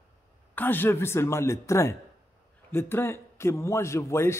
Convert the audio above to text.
Quand j'ai vu seulement le train que moi je voyais.